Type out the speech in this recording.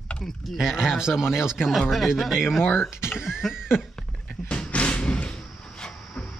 Yeah, have someone else come over and do the damn work.